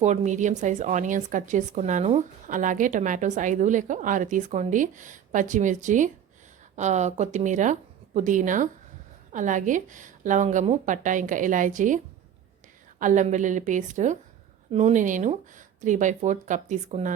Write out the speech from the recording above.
4 medium size onions cut చేసుకున్నాను. అలాగే tomatoes 5 లేక 6 తీసుకోండి. పచ్చిమిర్చి, కొత్తిమీర, పుదీనా, అలాగే లవంగము, పట్టా, ఇంకా ఇలాచీ, అల్లం వెల్లుల్లి పేస్ట్, నూనె నేను 3/4 కప్ తీసుకున్నాను.